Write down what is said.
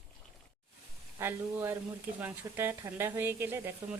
আলু আর মুরগির মাংসটা ঠান্ডা হয়ে গেলে দেখো।